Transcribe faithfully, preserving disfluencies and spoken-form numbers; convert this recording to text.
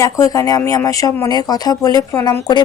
দেখো, এখানে আমি আমার সব মনের কথা বলে প্রণাম করে।